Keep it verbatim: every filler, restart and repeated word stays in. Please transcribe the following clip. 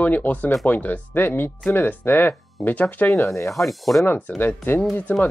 におすすめポイントです。で、みっつめですね。めちゃくちゃいいのはね、やはりこれなんですよね。前日まで。